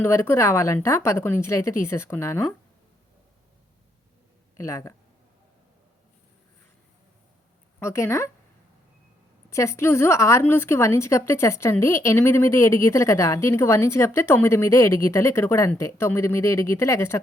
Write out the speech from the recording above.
వరకు రావాలంట. 11 ఇంచులు అయితే తీసేసుకున్నాను ఇలాగా. ఓకేనా? Chest loose arm లూజ్కి 1 inch కప్పితే chest అండి. 8 మీద 7 గీతలు కదా, దీనికి 1 ఇంచ్ కప్పితే 9 మీద 7 గీతలు. ఇక్కడ కూడా అంతే, 9 మీద 7 గీతలు ఎక్స్ట్రా.